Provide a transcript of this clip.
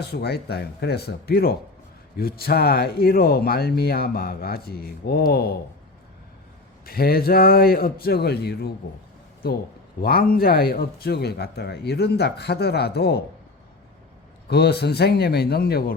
수가 있다. 그래서 비록 유차 1호 말미암아 가지고 패자의 업적을 이루고 또 왕자의 업적을 갖다가 이룬다 하더라도 그 선생님의 능력으로.